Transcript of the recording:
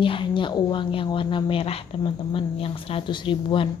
Ini hanya uang yang warna merah teman-teman, yang 100 ribuan.